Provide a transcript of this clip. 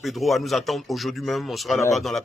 Pedro à nous attendre aujourd'hui même. On sera là-bas dans la